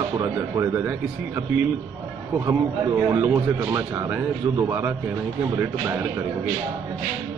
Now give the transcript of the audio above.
कुरेदा जाए। इसी अपील को हम उन लोगों से करना चाह रहे हैं जो दोबारा कह रहे हैं कि हम रिट दायर करेंगे।